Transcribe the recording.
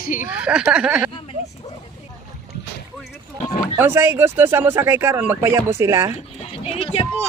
Unsay gusto sa mo sakay karon, magpayabo sila?